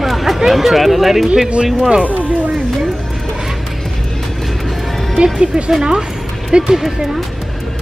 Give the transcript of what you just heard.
I'm trying to let him pick what he wants. 50% off. 50% off.